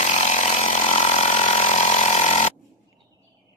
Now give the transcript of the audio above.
(no speech)